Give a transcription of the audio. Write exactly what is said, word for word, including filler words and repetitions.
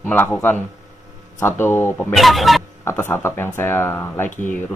melakukan satu pemberesan atas atap yang saya lagi.